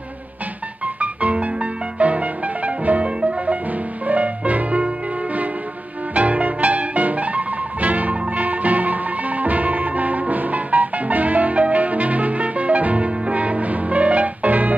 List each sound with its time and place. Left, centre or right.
0.9 s music: right